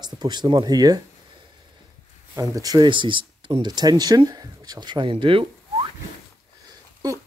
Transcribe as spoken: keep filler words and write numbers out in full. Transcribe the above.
To push them on here, and the trace is under tension, which I'll try and do. Ooh.